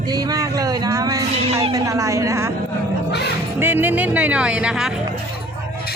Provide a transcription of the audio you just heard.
ดีมากเลยนะคะ ไม่มีใครเป็นอะไรนะคะ ดิ้นนิดๆหน่อยๆนะคะ